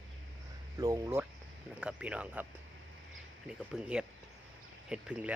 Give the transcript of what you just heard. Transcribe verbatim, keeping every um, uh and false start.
โรงรถนะครับพี่น้องครับ อันนี้ก็เพิ่งเฮ็ด เฮ็ดพึ่งแล้ว